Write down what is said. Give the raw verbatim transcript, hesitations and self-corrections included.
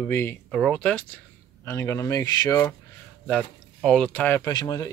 Be a road test, and you're gonna make sure that all the tire pressure monitor.